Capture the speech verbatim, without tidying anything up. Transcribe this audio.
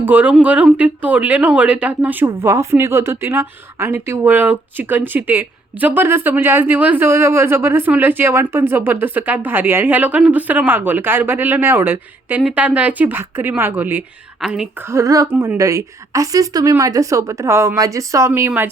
गरम गरम ते तोडले ना वडे, त्यातनं अशी वाफ निघत होती ना आणि ती वळ चिकनची ते जबरदस्त. म्हणजे आज दिवस जवळ जबरदस्त म्हणलं, जेवण पण जबरदस्त, काय भारी. आणि ह्या लोकांना दुसरं मागवलं, कारभारीला नाही आवडत, त्यांनी तांदळाची भाकरी मागवली. आणि खरं मंडळी, असेच तुम्ही माझ्यासोबत राहा, माझे स्वामी माझे.